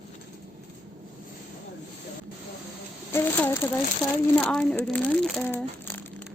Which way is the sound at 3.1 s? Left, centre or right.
Centre.